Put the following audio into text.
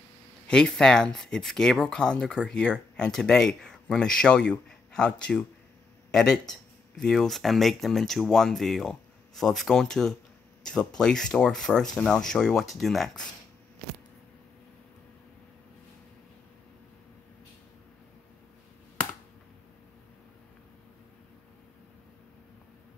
Hey fans, it's Gabriel Khondaker here, and today we're going to show you how to edit videos and make them into one video. So let's go into the Play Store first, and I'll show you what to do next.